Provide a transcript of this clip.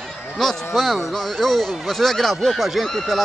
Nosso fã, você já gravou com a gente pro Pelada.